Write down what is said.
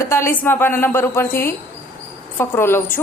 48માં પાના નંબર ઉપરથી ફકરો લઉં છું.